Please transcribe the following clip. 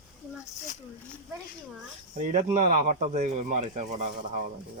এটা না রাফারটা মারিস আর ফটা করে হাওয়া লাগে।